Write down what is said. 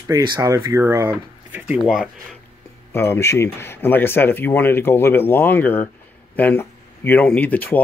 Space out of your 50 watt machine. And like I said, if you wanted to go a little bit longer, then you don't need the 12.